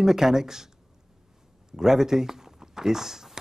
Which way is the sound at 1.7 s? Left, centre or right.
Centre.